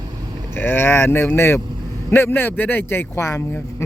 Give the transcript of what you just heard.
เออเนิบเนิบเนิบเนิบจะได้ใจความครับ